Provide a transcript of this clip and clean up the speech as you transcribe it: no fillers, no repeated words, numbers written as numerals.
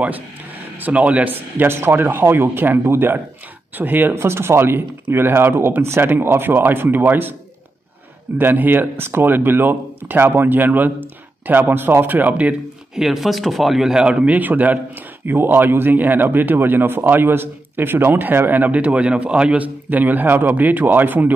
So now let's get started how you can do that. So here, first of all, you will have to open setting of your iPhone device. Then here, scroll it below, tap on general, tap on software update. Here, first of all, you will have to make sure that you are using an updated version of iOS. If you don't have an updated version of iOS, then you will have to update your iPhone.